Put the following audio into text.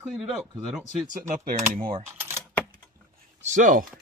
Cleaned it out because I don't see it sitting up there anymore. So